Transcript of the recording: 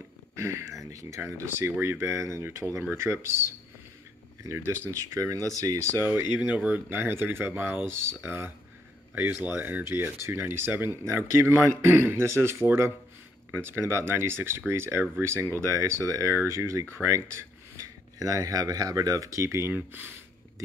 And you can kind of just see where you've been and your total number of trips and your distance driven. Let's see. So even over 935 miles, I used a lot of energy at 297. Now keep in mind, this is Florida. It's been about 96 degrees every single day, so the air is usually cranked. And I have a habit of keeping